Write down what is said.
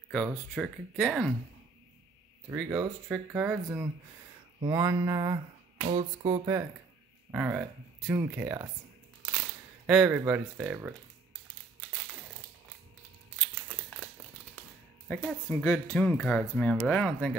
Ghostrick again. Three Ghostrick cards and one old school pack. Alright, Toon Chaos. Everybody's favorite. I got some good Toon cards, man, but I don't think